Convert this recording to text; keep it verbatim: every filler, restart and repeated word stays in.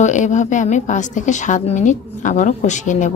তো এভাবে আমি পাঁচ থেকে সাত মিনিট আবারও কষিয়ে নেব।